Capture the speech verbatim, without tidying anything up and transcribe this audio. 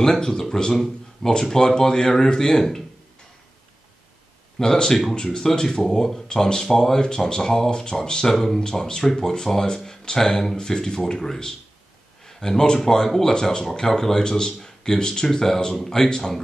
Length of the prism multiplied by the area of the end. Now that's equal to thirty-four times five times a half times seven times three point five tan fifty-four degrees. And multiplying all that out on our calculators gives two thousand eight hundred.